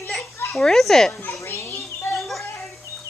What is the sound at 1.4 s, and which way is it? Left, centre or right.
Children playing, left.